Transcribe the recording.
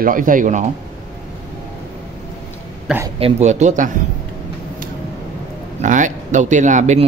Lõi dây của nó. Đây, em vừa tuốt ra. Đấy, đầu tiên là bên.